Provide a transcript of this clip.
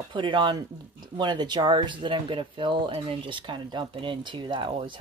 Put it on one of the jars that I'm going to fill and then just kind of dump it into. That always